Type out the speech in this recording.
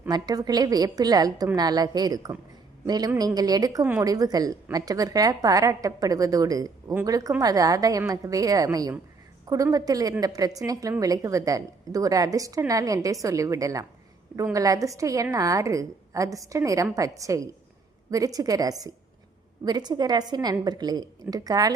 மற்றவர்களை வியப்பில் ஆழ்த்தும் நாளாக இருக்கும். மேலும் நீங்கள் எடுக்கும் முடிவுகள் மற்றவர்களால் பாராட்டப்படுவதோடு உங்களுக்கும் அது ஆதாயமாகவே அமையும். குடும்பத்தில் இருந்த பிரச்சனைகளும் விலகுவதால் இது ஒரு அதிர்ஷ்ட நாள் என்றே சொல்லிவிடலாம். உங்கள் அதிர்ஷ்ட எண் 6, அதிர்ஷ்ட நிறம் பச்சை. விருச்சிக ராசி. விருச்சிக ராசி நண்பர்களே, இன்று காலை